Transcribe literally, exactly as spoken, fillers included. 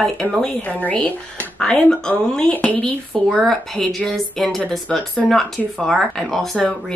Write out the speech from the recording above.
By Emily Henry. I am only eighty-four pages into this book, so not too far. I'm also reading